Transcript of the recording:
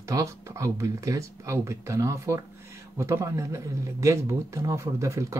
بالضغط أو بالجذب أو بالتنافر. وطبعا الجذب والتنافر ده في.